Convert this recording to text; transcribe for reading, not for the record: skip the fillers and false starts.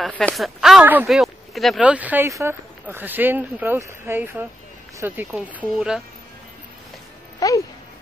Vechten. Auw, mijn bil. Ik heb net brood gegeven. Een gezin brood gegeven. Zodat die kon voeren. Hey.